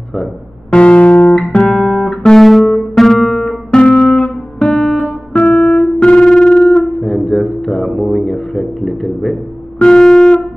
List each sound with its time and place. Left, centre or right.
0.7 s music: left
1.7 s guitar: centre
3.0 s music: centre
7.0 s music: centre
9.8 s music: centre